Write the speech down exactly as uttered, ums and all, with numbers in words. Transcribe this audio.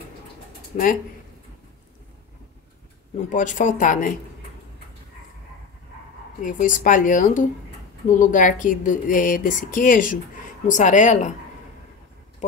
né? Não pode faltar, né? Eu vou espalhando no lugar que, é, desse queijo, mussarela.